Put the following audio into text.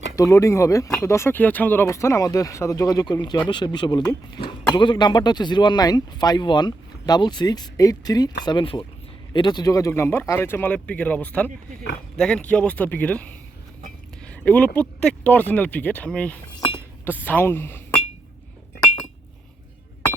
তো লোডিং হবে। তো দর্শক, কী হচ্ছে আমাদের অবস্থান, আমাদের সাথে যোগাযোগ করবেন কীভাবে সে বিষয়ে বলে দিন। যোগাযোগ নাম্বারটা হচ্ছে 01951668374, এটা হচ্ছে যোগাযোগ নাম্বার। আর হচ্ছে মালের পিকেটের অবস্থান, দেখেন কী অবস্থা পিকেটের। এগুলো প্রত্যেকটা অরিজিনাল পিকেট। আমি একটা সাউন্ড।